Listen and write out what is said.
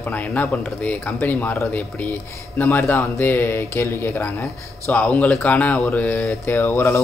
இப்போ நான் என்ன பண்ணுறது, கம்பெனி மாறுறது எப்படி, இந்த மாதிரி தான் வந்து கேள்வி கேட்குறாங்க. ஸோ அவங்களுக்கான ஒரு ஓரளவு.